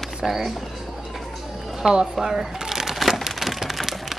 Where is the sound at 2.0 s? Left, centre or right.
Centre.